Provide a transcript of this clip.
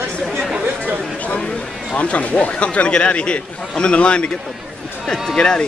Oh, I'm trying to walk. I'm trying to get out of here. I'm in the line to get out of here.